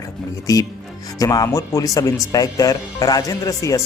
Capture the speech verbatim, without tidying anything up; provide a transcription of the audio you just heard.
મળી હતી, જેમાં Amod police sub inspector Rajendrasinh.